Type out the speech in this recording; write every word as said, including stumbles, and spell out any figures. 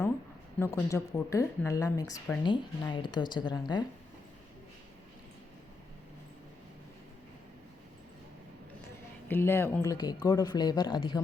இன்னும் கொஞ்சம் போட்டு நல்லா மிக்ஸ் பண்ணி நான் எடுத்து வச்சுக்கிறேங்க. இல்லை உங்களுக்கு எக்கோட ஃப்ளேவர் அதிகமாக.